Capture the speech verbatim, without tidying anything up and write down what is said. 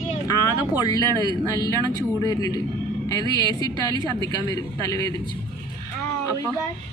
ആകെ പൊള്ളാണ്, നല്ലോണം ചൂട് വരുന്നുണ്ട്. അതായത് എ സി ഇട്ടാൽ ഛർദ്ദിക്കാൻ വരും, തലവേദനിച്ചു. അപ്പോൾ.